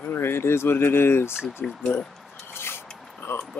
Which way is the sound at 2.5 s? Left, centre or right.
Left.